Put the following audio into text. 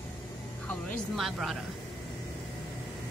How is my brother?